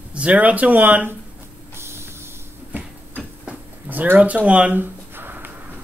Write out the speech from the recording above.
0 to 1. 0 to 1.